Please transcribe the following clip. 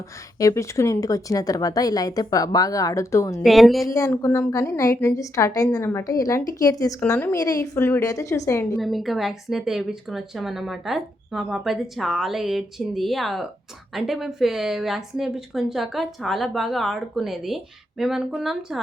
వేయించుకుని ఇంటికి వచ్చిన తర్వాత ఇలా అయితే బాగా ఆడుతూ ఉంది. ఏం లేదులే అనుకున్నాం కానీ నైట్ నుంచి స్టార్ట్ అయిందనమాట. ఎలాంటి కేర్ తీసుకున్నానో మీరే ఈ ఫుల్ వీడియో అయితే చూసేయండి. మేము ఇంకా వ్యాక్సిన్ అయితే వేయించుకుని వచ్చామన్నమాట. మా పాప అయితే చాలా ఏడ్చింది. అంటే మేము వ్యాక్సిన్ వేయించుకొచ్చాక చాలా బాగా ఆడుకునేది. మేము అనుకున్నాం.